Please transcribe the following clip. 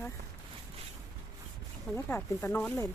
บรรยากาศเป็นตะนอนเล่น